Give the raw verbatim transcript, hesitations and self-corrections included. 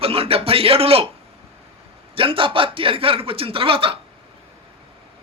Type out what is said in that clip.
పంతొమ్మిది వందల డెబ్బై ఏడులో జనతా పార్టీ అధికారానికి వచ్చిన తర్వాత.